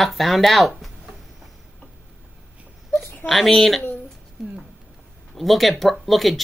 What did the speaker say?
Found out. I mean, look at.